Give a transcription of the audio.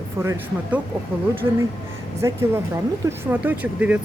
Форель шматок охолоджений за кілограм. Ну тут шматочок.